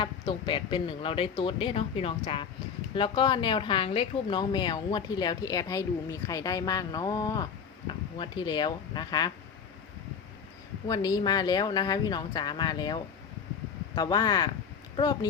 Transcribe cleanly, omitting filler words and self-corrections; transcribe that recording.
ตรง8เป็น1เราได้ตูดเด้เนาะพี่น้องจ๋าแล้วก็แนวทางเลขทูบน้องแมวงวดที่แล้วที่แอดให้ดูมีใครได้มากเนาะ งวดที่แล้วนะคะ งวดนี้มาแล้วนะคะ พี่น้องจ๋ามาแล้ว แต่ว่ารอบนี้